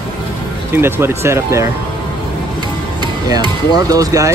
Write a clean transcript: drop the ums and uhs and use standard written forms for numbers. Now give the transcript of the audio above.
I think that's what it said up there. Yeah, 4 of those guys.